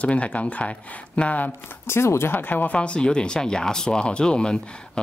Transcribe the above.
这边才刚开。那其实我觉得它的开花方式有点像牙刷哈，就是我们。